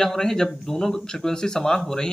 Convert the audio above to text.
हो रही है, जब दोनों फ्रीक्वेंसी समान हो रही है।